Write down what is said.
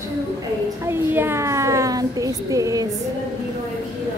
Ayan, tiis-tiis.